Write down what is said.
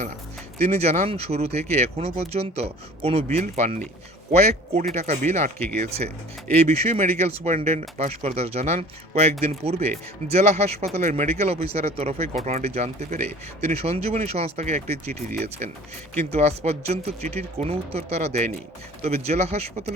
না। তিনি জানান, শুরু থেকে এখনও পর্যন্ত কোনো বিল পাননি। কয়েক কোটি টাকা বিল আটকে গিয়েছে। এই বিষয়ে মেডিকেল সুপারিনটেন্ডেন্ট ভাস্কর দাস জানান, কয়েকদিন পূর্বে জেলা হাসপাতালের মেডিকেল অফিসারের তরফে ঘটনাটি জানতে পেরে তিনি সঞ্জীবনী সংস্থাকে একটি চিঠি দিয়েছেন, কিন্তু আজ পর্যন্ত চিঠির কোনো উত্তর তারা দেয়নি। তবে জেলা হাসপাতাল।